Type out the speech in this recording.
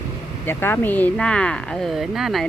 เดี๋ยวก็มีหน้าไหน